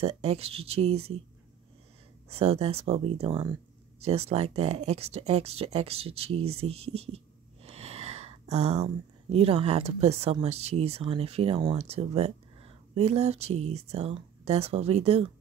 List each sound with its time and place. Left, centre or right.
0.0 s speech: right
2.2 s speech: right